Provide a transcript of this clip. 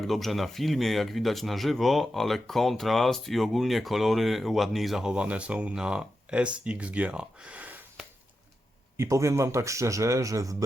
Dobrze na filmie, jak widać na żywo, ale kontrast i ogólnie kolory ładniej zachowane są na SXGA. I powiem Wam tak szczerze, że w